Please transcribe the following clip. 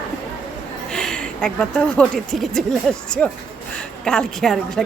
একবার তো ওটির থেকে চলে আসছো, কালকে আর এগুলো।